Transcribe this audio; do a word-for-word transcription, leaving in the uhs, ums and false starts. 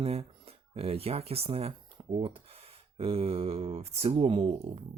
е, якісне. От. Е, В цілому.